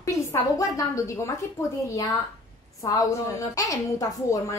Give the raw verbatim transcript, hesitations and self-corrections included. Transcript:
Quindi stavo guardando, dico, ma che poteri ha Sauron? Certo. È mutaforma.